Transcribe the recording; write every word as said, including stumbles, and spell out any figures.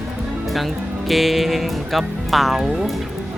กางเกง กระเป๋า